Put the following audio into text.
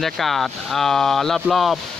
รยากาศ รอบๆ